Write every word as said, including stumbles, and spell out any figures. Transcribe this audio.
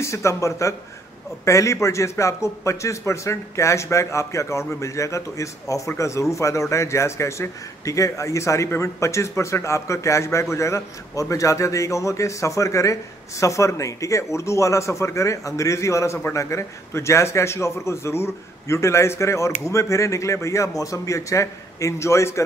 सितंबर तक पहली परचेज पे आपको पच्चीस percent cash back आपके अकाउंट में मिल जाएगा। तो इस ऑफर का ज़रूर फ़ायदा उठाएं जैज़ कैश से, ठीक है। ये सारी पेमेंट पच्चीस परसेंट आपका कैश बैक हो जाएगा। और मैं जाते जाते यही कहूँगा कि सफ़र करें, सफ़र नहीं, ठीक है। उर्दू वाला सफ़र करें, अंग्रेज़ी वाला सफ़र ना करें। तो जैज़ कैश की ऑफर को ज़रूर यूटिलाइज़ करें और घूमे फिरे निकले भैया, मौसम भी अच्छा है, इंजॉय करें।